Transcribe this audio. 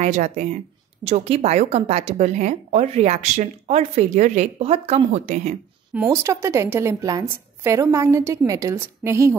जाते हैं, जो कि बायोकम्पैटिबल हैं और रिएक्शन और फेलियर रेट बहुत कम होते हैं। Most of the dental implants ferromagnetic metals नहीं।